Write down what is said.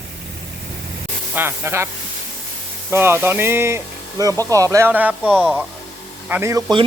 นะครับ ก็ตอนนี้เริ่มประกอบแล้วนะครับ ก็ อันนี้ลูกปืน